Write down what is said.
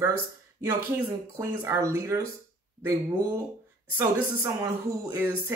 Reverse. You know, kings and queens are leaders. They rule. So this is someone who is